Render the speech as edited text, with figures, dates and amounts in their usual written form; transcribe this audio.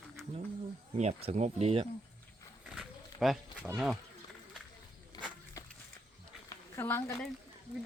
เงียบสงบดีจ้ะ ไปก่อนเฮา ข้างล่างก็ได้.